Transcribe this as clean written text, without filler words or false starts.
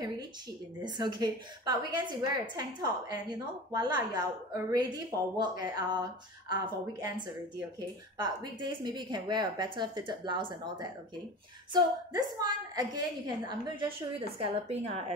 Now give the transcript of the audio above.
Can really cheat in this, okay? But weekends you wear a tank top and, you know, voila, you are ready for work at for weekends already, okay? But weekdays maybe you can wear a better fitted blouse and all that, okay? So this one again, you can, I'm going to just show you the scalloping.